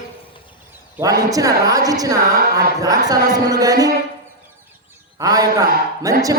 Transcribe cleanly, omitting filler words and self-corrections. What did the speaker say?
వాళ్ళు ఇచ్చిన రాజు ఇచ్చిన ఆ ద్రాక్షారసమును కానీ ఆ యొక్క మంచి.